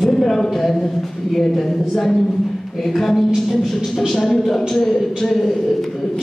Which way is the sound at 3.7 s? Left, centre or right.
Centre.